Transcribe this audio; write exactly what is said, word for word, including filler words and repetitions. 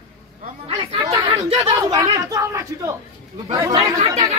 अरे काट्टा काट हुन्छ दाजुभाइमा। छिटो। अरे काट्टा।